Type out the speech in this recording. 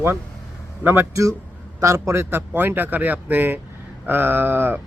1। Number 2, তারপরে তার point আকারে আপনি